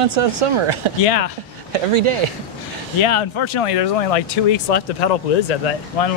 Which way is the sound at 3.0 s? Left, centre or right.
Left.